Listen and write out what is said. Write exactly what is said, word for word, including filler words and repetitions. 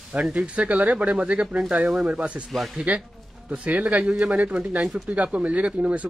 Antique से colour है, बड़े मजे के प्रिंट आए हुए हैं मेरे पास इस बार, ठीक है। तो सेल लगाई हुई है मैंने, twenty nine fifty का आपको मिल जाएगा तीनों में से।